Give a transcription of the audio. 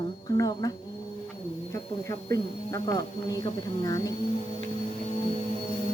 ข้างนอกนะ ช้อปปิ้งช้อปปิ้งแล้วก็พรุ่งนี้ก็ไปทำงานอีก